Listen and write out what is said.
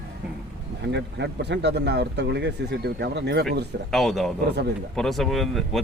100% ಅದನ್ನು ವೃತ್ತಗಳಿಗೆ CCTV camera ನೀವೇ ಕುಂದಿರ್ತೀರಾ? ಹೌದೌದು. ಪುರಸಭೆಯಿಂದ. ಪುರಸಭೆ.